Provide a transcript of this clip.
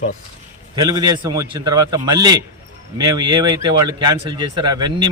తెలుగుదేశం వచ్చిన తర్వాత మళ్ళీ మేము ఏవైతే వాళ్ళు క్యాన్సిల్ చేశారో అవన్నీ.